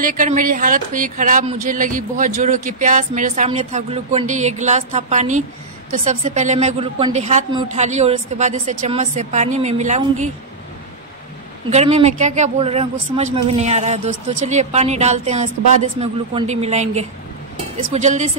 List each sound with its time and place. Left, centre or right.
0.0 s speech: right
11.7 s speech: centre